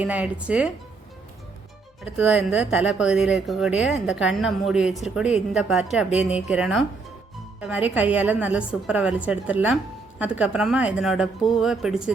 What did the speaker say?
ஆயிடுச்சு. அடுத்ததாக இந்த தலைப்பகுதியில் இருக்கக்கூடிய இந்த கண்ணை மூடி வச்சிருக்கக்கூடிய இந்த பார்ட்டை அப்படியே நீக்கிறணும். இந்த மாதிரி கையால் நல்லா சூப்பராக வலிச்சு எடுத்துடலாம். அதுக்கப்புறமா இதனோட பூவை பிடிச்சு.